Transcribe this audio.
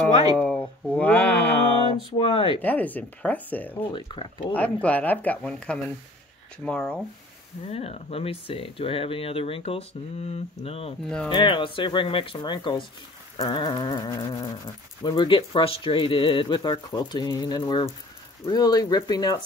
Swipe. Wow. One swipe. That is impressive. Holy crap. Holy. I'm glad I've got one coming tomorrow. Yeah, let me see. Do I have any other wrinkles? No. No. Here, let's see if we can make some wrinkles. When we get frustrated with our quilting and we're really ripping out